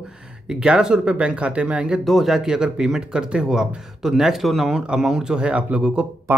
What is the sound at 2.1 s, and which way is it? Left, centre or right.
Speech, centre.